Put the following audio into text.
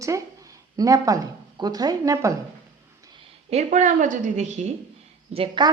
নেপালে। কোথায়? নেপালে। এরপরে আমরা যদি দেখি যে।